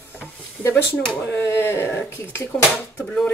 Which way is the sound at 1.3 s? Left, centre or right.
Left.